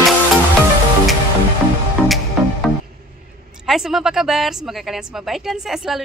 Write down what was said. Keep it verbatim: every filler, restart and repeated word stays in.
Hai semua, apa kabar? Semoga kalian semua baik dan sehat selalu.